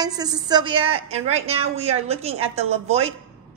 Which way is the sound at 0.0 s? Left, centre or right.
Centre.